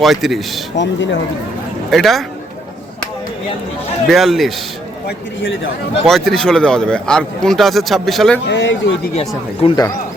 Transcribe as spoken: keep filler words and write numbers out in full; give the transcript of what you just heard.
পঁয়ত্রিশ। কম দিলে হবে না। এটা বিয়াল্লিশ। পঁয়ত্রিশ হলে দেওয়া। পঁয়ত্রিশ হলে দেওয়া যাবে। আর কোনটা আছে ছাব্বিশ সালের? এই যে ওইদিকে আছে ভাই। কোনটা?